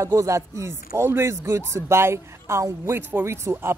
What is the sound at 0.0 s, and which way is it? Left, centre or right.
A man's voice, right.